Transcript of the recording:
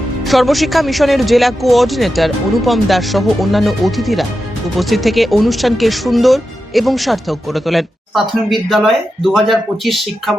সর্বশিক্ষা মিশনের জেলা কোঅর্ডিনেটর অনুপম দাস সহ অন্যান্য অতিথিরা উপস্থিত থেকে অনুষ্ঠানকে সুন্দর এবং সার্থক করে তোলেন। প্রাথমিক বিদ্যালয়ে 2025 শিক্ষা।